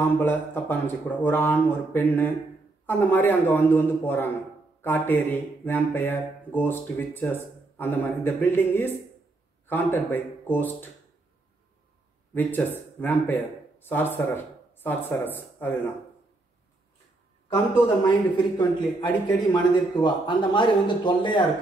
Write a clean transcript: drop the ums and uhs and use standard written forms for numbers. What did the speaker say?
ஆம்பளை தப்பாக நினச்சிக்கூடாது, ஒரு ஆண் ஒரு பெண்ணு அந்த மாதிரி அங்கே வந்து வந்து போகிறாங்க. காட்டேரி, vampire, cost, witches அந்த மாதிரி. The building is haunted by ghost, witches, vampire, sorcerer, sorceress. அதுதான். Come to the mind frequently, அடிக்கடி மனதிற்கு வா. அந்த மாதிரி வந்து தொல்லையாக.